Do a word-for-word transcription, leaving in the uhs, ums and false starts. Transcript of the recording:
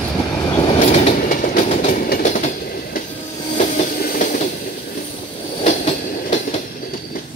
(no speech)